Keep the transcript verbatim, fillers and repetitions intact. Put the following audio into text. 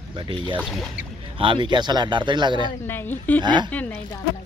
बैठी यास्मीन। हाँ भी, कैसा लगा? डर तो नहीं लग रहा? नहीं। हैं? नहीं डर।